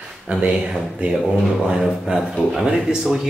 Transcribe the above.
And they have their own line of bathroom amenities over here.